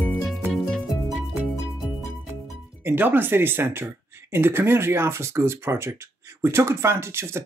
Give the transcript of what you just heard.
In Dublin City Centre, in the Community Afterschools project, we took advantage of the